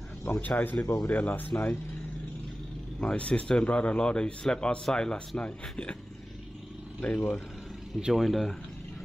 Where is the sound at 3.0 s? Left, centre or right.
Centre.